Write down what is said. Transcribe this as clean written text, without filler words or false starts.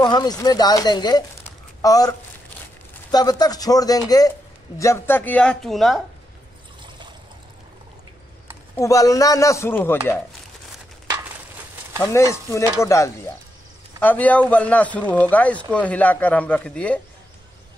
हम इसमें डाल देंगे और तब तक छोड़ देंगे जब तक यह चूना उबलना न शुरू हो जाए। हमने इस चूने को डाल दिया। अब यह उबलना शुरू होगा। इसको हिलाकर हम रख दिए।